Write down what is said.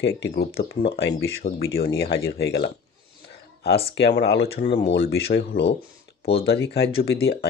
একটি গুরুত্বপূর্ণ আইন বিষয়ক ভিডিও নিয়ে হাজির হয়ে গেলাম। আজকে আমার আলোচনার মূল বিষয় হলো ফৌজদারি কার্যবিধি।